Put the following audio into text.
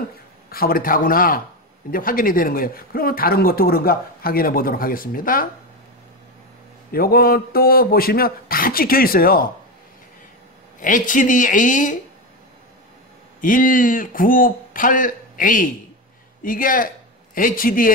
카브레타구나. 이제 확인이 되는 거예요. 그러면 다른 것도 그런가 확인해 보도록 하겠습니다. 요것도 보시면 다 찍혀 있어요. HDA 198A, 이게 HDA.